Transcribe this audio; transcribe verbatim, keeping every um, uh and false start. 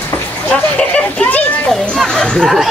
いちいち食べます。